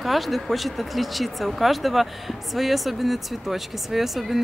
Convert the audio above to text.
Каждый хочет отличиться, у каждого свои особенные цветочки, свои особенные.